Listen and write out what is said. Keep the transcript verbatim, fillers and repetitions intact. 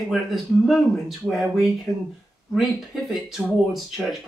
We're at this moment where we can re-pivot towards church.